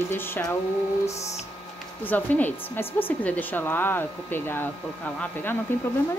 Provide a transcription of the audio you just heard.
Deixar os alfinetes. Mas se você quiser deixar lá, pegar, colocar lá, pegar, não tem problema.